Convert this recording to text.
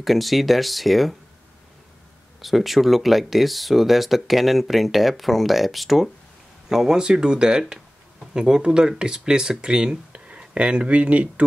You can see that's here. So it should look like this. So that's the Canon Print app from the App Store. Now once you do that, go to the display screen and we need to